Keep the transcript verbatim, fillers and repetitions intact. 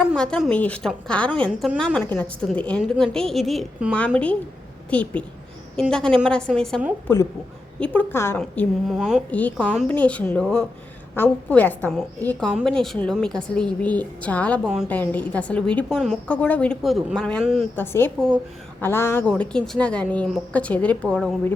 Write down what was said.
మాత్రం మీ ఇష్టం, కారం ఎంతున్నా మనకి నచ్చుతుంది. ఎందుకంటే ఇది మామిడి తీపి, ఇందాక నిమ్మరసం వేసాము పులుపు, ఇప్పుడు కారం. ఈ మో ఈ కాంబినేషన్లో ఆ ఉప్పు వేస్తాము. ఈ కాంబినేషన్లో మీకు అసలు ఇవి చాలా బాగుంటాయండి. ఇది అసలు విడిపోని ముక్క కూడా విడిపోదు. మనం ఎంతసేపు అలాగ ఉడికించినా కానీ ముక్క చెదిరిపోవడం, విడి.